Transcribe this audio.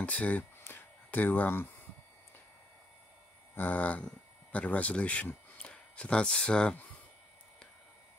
To do better resolution. So that's.